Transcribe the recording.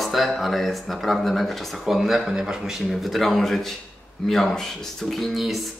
Ale jest naprawdę mega czasochłonne, ponieważ musimy wydrążyć miąższ z cukinii, z